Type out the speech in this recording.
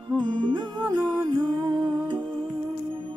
Oh, no, no, no.